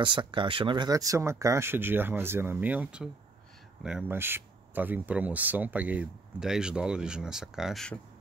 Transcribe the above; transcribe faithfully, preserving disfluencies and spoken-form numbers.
Essa caixa, na verdade, isso é uma caixa de armazenamento, né? Mas estava em promoção, paguei dez dólares nessa caixa.